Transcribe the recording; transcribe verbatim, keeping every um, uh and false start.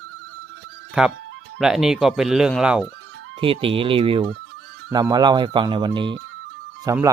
ครับ และนี่ก็เป็นเรื่องเล่าที่ตีรีวิวนำมาเล่าให้ฟังในวันนี้ สำหรับ